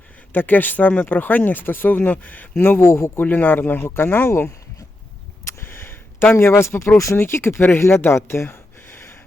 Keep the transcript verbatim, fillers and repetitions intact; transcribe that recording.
Таке ж саме прохання стосовно нового кулінарного каналу. Там я вас попрошу не тільки переглядати,